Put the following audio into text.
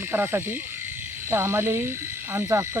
करासाठी तर आम्हालाही आमचा हक्क.